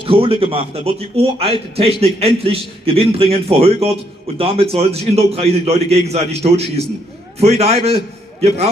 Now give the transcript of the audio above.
Kohle gemacht. Da wird die uralte Technik endlich gewinnbringend verhökert und damit sollen sich in der Ukraine die Leute gegenseitig totschießen. Pfui Deibel, wir brauchen.